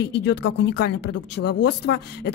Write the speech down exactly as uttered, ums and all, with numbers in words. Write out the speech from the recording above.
Идет как уникальный продукт пчеловодства. Это